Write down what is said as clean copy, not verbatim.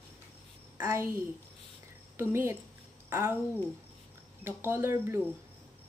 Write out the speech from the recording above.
I, to meet, au, the color blue.